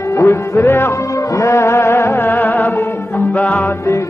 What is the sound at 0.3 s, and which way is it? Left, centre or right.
Music, left.